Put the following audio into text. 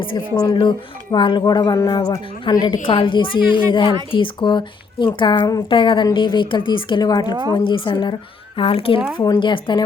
ఫోన్లు వాళ్ళు కూడా 100 కాల్ చేసి ఏదో హెల్ప్ తీసుకో, ఇంకా ఉంటాయి కదండి వెహికల్ తీసుకెళ్ళి వాటికి ఫోన్ చేసి అన్నారు. వాళ్ళకి వీళ్ళకి ఫోన్ చేస్తూనే.